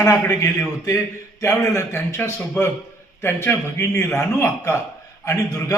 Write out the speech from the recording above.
खानाकडे गेले होते, त्यावेळेला त्यांच्यासोबत त्यांच्या भगिनी रानू अक्का आणि दुर्गा.